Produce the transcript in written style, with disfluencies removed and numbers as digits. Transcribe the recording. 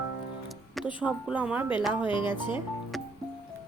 তো সবগুলো আমার বেলা হয়ে গেছে।